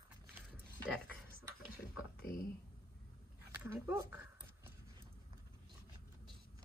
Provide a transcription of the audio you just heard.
deck. So first we've got the guidebook.